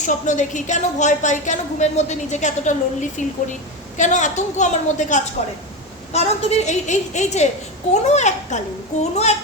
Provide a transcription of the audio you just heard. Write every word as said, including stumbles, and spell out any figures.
স্বপ্ন দেখি, কেন ভয় পাই, কেন ঘুমের মধ্যে নিজেকে এতটা লোনলি ফিল করি, কেন আতঙ্ক আমার মধ্যে কাজ করে? কারণ তুমি এই এই এই যে কোনো এককালীন কোনো এক।